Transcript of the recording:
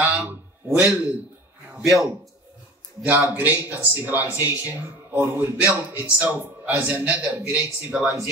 Will build the greatest civilization or will build itself as another great civilization.